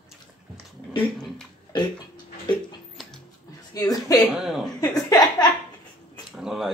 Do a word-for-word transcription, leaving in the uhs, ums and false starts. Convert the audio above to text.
Excuse me. Damn. I'm gonna lie.